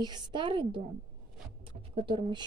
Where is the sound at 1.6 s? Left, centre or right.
Centre.